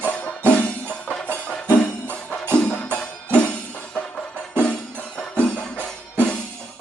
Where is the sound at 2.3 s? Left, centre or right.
Left.